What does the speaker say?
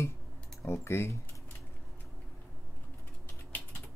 Okay.